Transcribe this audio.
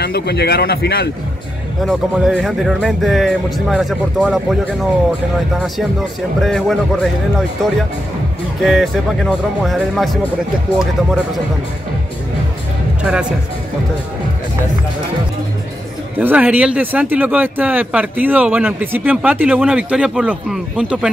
Con llegar a una final. Bueno, como le dije anteriormente, muchísimas gracias por todo el apoyo que nos están haciendo. Siempre es bueno corregir en la victoria y que sepan que nosotros vamos a dejar el máximo por este escudo que estamos representando. Muchas gracias. A ustedes. Gracias. Gracias. Tenemos a Jeriel de Santi luego de este partido, bueno, en principio empate y luego una victoria por los puntos penales.